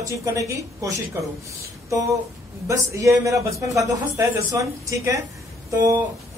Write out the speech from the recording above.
Achieve करने की कोशिश करो। तो बस ये मेरा बचपन का दोस्त है जसवंत, ठीक है। तो।